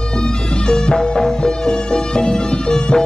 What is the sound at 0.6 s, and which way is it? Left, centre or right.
Music, centre.